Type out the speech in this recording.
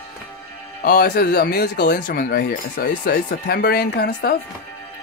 Oh, it says a musical instrument right here. So it's a tambourine kind of stuff.